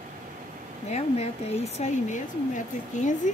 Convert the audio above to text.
Né? O metro é isso aí mesmo, 1,15 m.